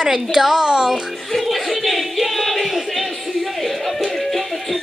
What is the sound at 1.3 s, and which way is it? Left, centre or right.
Speech, centre.